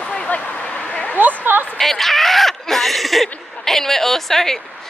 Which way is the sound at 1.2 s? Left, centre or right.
Right.